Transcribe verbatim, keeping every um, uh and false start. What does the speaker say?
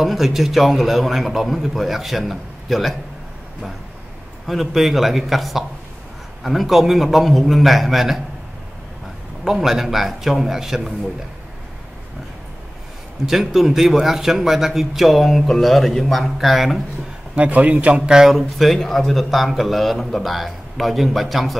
ត្រូវចេះចង color ខ្លួនឯងម្ដុំហ្នឹងគឺប្រើ action ហ្នឹងយល់ទេបាទហើយនៅពេលកន្លែងគេកាត់សក់អាហ្នឹងក៏មានម្ដុំរូបហ្នឹងដែរមែនទេបាទម្ដុំកន្លែងហ្នឹងដែរចងមួយ action ហ្នឹងមួយដែរអញ្ចឹងទូនាទីរបស់ action បែរថាគឺចង color ដែលយើងបានកែហ្នឹងថ្ងៃក្រោយយើងចង់កែរូបផ្សេងឲ្យវាទៅតាម color ហ្នឹងដដែលដល់យើងមិនបាច់ចាំ។